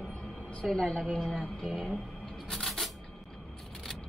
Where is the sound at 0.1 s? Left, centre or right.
Left.